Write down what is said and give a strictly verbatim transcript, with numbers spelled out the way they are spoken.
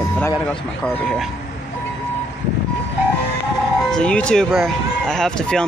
But I gotta go to my car over here. As a YouTuber, I have to film.